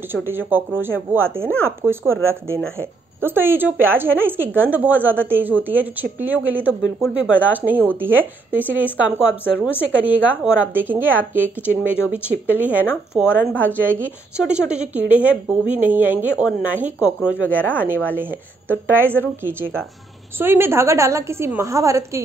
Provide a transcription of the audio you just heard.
छोटे जो कॉकरोच है वो आते हैं ना, आपको इसको रख देना है। दोस्तों ये जो प्याज है ना, इसकी गंध बहुत ज़्यादा तेज़ होती है, जो छिपकलियों के लिए तो बिल्कुल भी बर्दाश्त नहीं होती है। तो इसीलिए इस काम को आप ज़रूर से करिएगा और आप देखेंगे आपके किचन में जो भी छिपकली है ना फ़ौरन भाग जाएगी। छोटे छोटे जो कीड़े हैं वो भी नहीं आएंगे और ना ही कॉकरोच वगैरह आने वाले हैं। तो ट्राई ज़रूर कीजिएगा। सुई में धागा डालना किसी महाभारत के